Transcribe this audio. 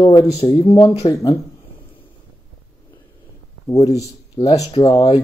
Already see, even one treatment, the wood is less dry.